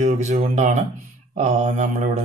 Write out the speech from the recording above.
ഉപയോഗിച്ചുകൊണ്ടാണ് നമ്മളിവിടെ.